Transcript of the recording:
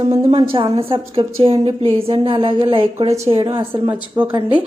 ముందు మన channel subscribe చేయండి ప్లీజ్ అండి. అలాగే లైక్ కూడా చేయడం అసలు మర్చిపోకండి.